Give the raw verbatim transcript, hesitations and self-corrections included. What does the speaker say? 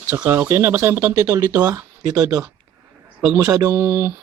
Tsaka okay na, basta importante tol dito ha. Dito, ito. Huwag masyadong.